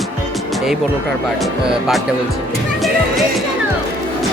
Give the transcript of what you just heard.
এই বনুটার বার্থডে বলছে।